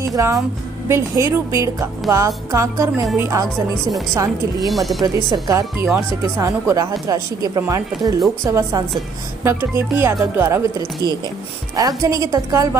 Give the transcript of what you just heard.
ग्राम बिलहेरू बेड़का व कांकर में हुई आगजनी से नुकसान के लिए मध्य प्रदेश सरकार की ओर से किसानों को राहत राशि के प्रमाण पत्र लोकसभा सांसद डॉक्टर KP Yadav द्वारा वितरित किए गए। आगजनी के तत्काल।